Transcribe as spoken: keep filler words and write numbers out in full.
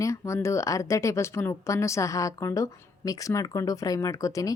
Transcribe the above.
ಒಂದು ಅರ್ಧ table spoon ಉಪ್ಪನ್ನು ಸಹ ಹಾಕ್ಕೊಂಡು ಮಿಕ್ಸ್ ಮಾಡಿಕೊಂಡು ಫ್ರೈ ಮಾಡ್ಕೋತೀನಿ.